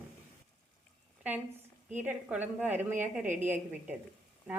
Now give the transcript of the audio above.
Friends, ஈரல் குழம்பு அருமையாக ரெடியாகிவிட்டது.